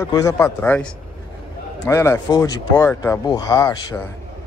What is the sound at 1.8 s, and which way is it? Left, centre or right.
Speech, centre.